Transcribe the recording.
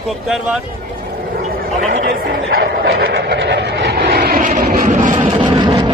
Helikopter var. Alanı gezsin mi?